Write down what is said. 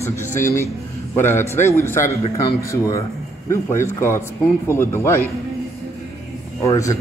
Since you've seen me. But today we decided to come to a new place called Spoonful of Delight. Or is it